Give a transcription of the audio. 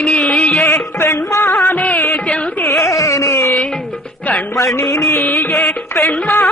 நீயே பெண்மானே செல்தேனே, கண்மணி நீயே பெண்மா.